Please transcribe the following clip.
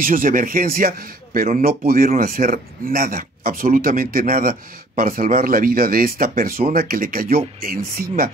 De emergencia, pero no pudieron hacer nada, absolutamente nada, para salvar la vida de esta persona que le cayó encima.